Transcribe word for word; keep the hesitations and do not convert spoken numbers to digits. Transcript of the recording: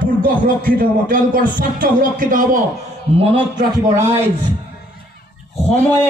দুৰ্গ সুৰক্ষিত হ'ব, তেওঁলোকৰ স্বাৰ্থ সুৰক্ষিত হ'ব। মনত ৰাখিব ৰাইজ, সময়ে।